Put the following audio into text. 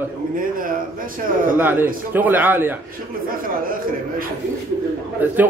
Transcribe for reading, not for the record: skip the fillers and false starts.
ومن هنا يا باشا. الله عليك، شغل عالي يعني. شغل فاخر على الآخر يا باشا. شغل.